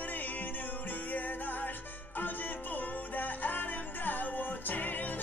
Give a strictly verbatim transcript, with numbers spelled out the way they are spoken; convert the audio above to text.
우리의 날 어제보다 아름다워진.